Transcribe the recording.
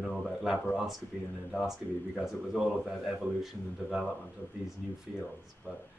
Know about laparoscopy and endoscopy because it was all of that evolution and development of these new fields. But